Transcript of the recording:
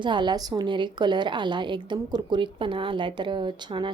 झाला, सोनेरी कलर आला, एकदम कुरकुरीतपणा आलाय. तर छान.